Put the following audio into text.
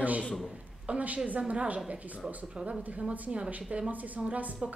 Ona się zamraża w jakiś sposób, prawda? Bo tych emocji nie ma. Właśnie te emocje są raz.